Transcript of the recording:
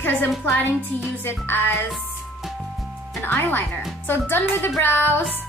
Because I'm planning to use it as an eyeliner. So done with the brows.